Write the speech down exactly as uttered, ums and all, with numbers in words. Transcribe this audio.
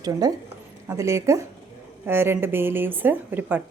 ഉണ്ട്. അതിലേക്ക് രണ്ട് ബേ ലീവ്സ്, ഒരു പട്ട.